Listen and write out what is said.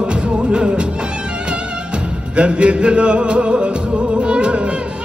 Zor e, derdê dila zor e.